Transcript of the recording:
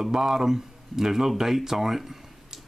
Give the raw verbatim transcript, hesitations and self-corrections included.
The bottom, there's no dates on it.